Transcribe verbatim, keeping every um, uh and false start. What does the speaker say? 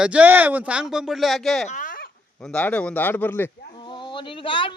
ಅಜಯ್, ಒಂದ್ ಸಾಂಗ್ ಬಂದ್ಬಿಡ್ಲಿ ಯಾಕೆ? ಒಂದ್ ಹಾಡು, ಒಂದ್ ಹಾಡು ಬರ್ಲಿ. ನಿನ್ಗೆ.